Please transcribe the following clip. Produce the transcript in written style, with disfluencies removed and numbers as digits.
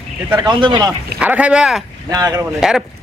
তার কাউন দেবো না। আরো খাইবা? না। আরে।